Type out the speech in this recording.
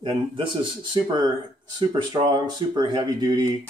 And this is super, super strong, super heavy duty.